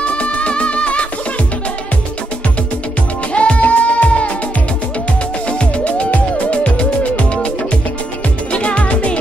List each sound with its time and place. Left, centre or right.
0.0 s music: left
3.3 s music: left
6.1 s music: left
8.5 s music: left